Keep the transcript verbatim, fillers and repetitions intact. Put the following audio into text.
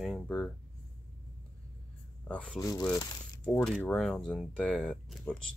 Chamber. I flew with forty rounds in that, which